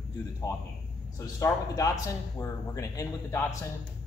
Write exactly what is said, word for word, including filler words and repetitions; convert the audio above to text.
Do the talking. So to start with the Datsun, we're, we're gonna end with the Datsun.